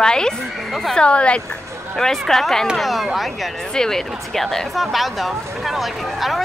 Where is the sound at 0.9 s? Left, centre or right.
Centre.